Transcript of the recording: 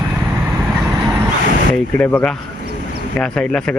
हे इकडे बघा, या साईडला सगळं.